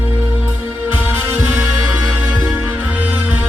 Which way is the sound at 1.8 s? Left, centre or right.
Centre.